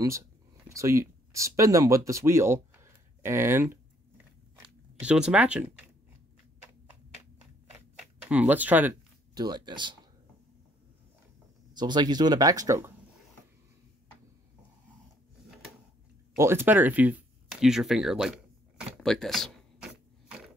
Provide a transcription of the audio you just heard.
So you spin them with this wheel, and he's doing some matching. Let's try to do like this. It's almost like he's doing a backstroke. Well, it's better if you use your finger like this.